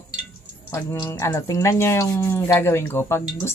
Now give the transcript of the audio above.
Pag ano, tingnan nyo yung gagawin ko. Pag gusto